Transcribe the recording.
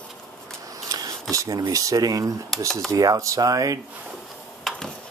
This is going to be sitting, this is the outside.